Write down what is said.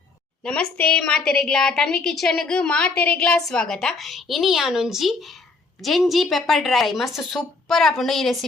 ನಮಸ್ತೆ ಮಾತೆರೆಗ್ಲಾ, ತನ್ವಿ ಕಿಚನ್ಗ್ ಮಾತೆರೆಗ್ಲಾ ಸ್ವಾಗತ. ಇನಿ ಯಾನೊಂಜಿ ಜೆಂಜಿ ಪೆಪ್ಪರ್ ಡ್ರೈ ಮಸ್ತ್ ಸೂಪರ್ ಆಪುಂಡು ಈ ರೆಸಿಪಿ.